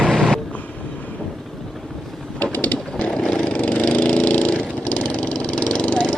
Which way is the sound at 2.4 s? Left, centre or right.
Left.